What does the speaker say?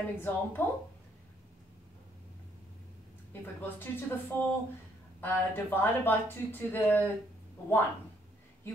Example. If it was 2 to the 4 divided by 2 to the 1, you